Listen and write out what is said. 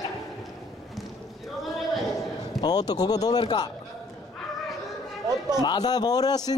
おっと、ここどうなるか。まだボールは死ん